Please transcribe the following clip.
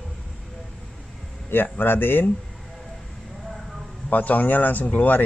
Ya, perhatiin, pocongnya langsung keluar.